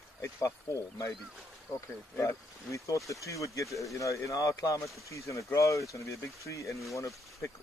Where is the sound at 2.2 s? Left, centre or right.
Left.